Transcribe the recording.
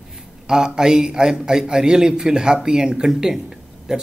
I really feel happy and content.